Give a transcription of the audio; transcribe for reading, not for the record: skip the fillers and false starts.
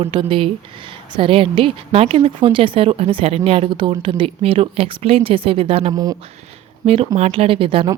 ఉంటుంది. సరే అండి, నాకెందుకు ఫోన్ చేశారు అని శరణ్య అడుగుతూ ఉంటుంది. మీరు ఎక్స్ప్లెయిన్ చేసే విధానము, మీరు మాట్లాడే విధానం.